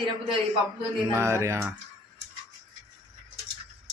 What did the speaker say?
తినబుద్ధి పప్పు. మరి.